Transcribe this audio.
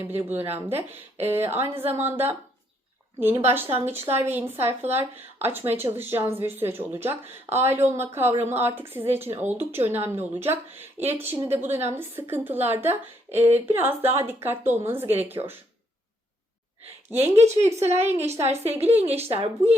Bu dönemde. Aynı zamanda yeni başlangıçlar ve yeni sayfalar açmaya çalışacağınız bir süreç olacak. Aile olma kavramı artık sizler için oldukça önemli olacak. İletişimde de bu dönemde sıkıntılarda biraz daha dikkatli olmanız gerekiyor. Yengeç ve yükselen yengeçler, sevgili yengeçler, bu